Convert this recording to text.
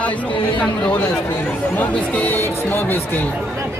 Ice cream, roll ice cream, smoke biscuit, smoke biscuit.